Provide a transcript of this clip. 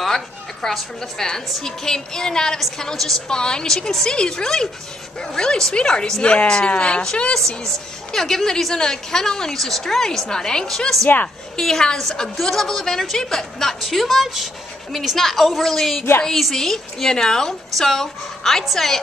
Across from the fence. He came in and out of his kennel just fine. As you can see, he's really, really sweetheart. He's not too anxious. He's, you know, given that he's in a kennel and he's a stray, he's not anxious. Yeah. He has a good level of energy, but not too much. I mean, he's not overly crazy, you know. So I'd say